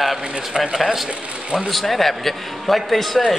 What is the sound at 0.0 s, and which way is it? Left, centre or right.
Speech, centre.